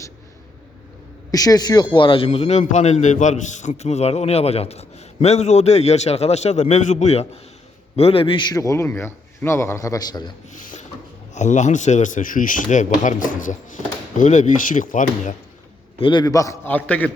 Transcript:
Bir şeysi yok bu aracımızın. Ön panelinde var bir sıkıntımız vardı. Onu yapacaktık. Mevzu o değil gerçi arkadaşlar da mevzu bu ya. Böyle bir işçilik olur mu ya? Şuna bak arkadaşlar ya. Allah'ını seversen şu işçiliğe bir bakar mısınız ya? Böyle bir işçilik var mı ya? Böyle bir bak alttaki.